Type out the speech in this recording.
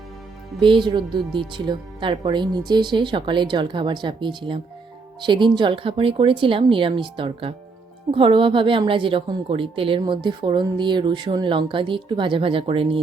বেশ রোদ্দুর দিচ্ছিল। তারপরেই নিচে এসে সকালের জলখাবার চাপিয়েছিলাম। সেদিন জলখাবারে করেছিলাম নিরামিষ তড়কা। ঘরোয়াভাবে আমরা যেরকম করি, তেলের মধ্যে ফোড়ন দিয়ে রসুন লঙ্কা দিয়ে একটু ভাজা ভাজা করে নিয়ে।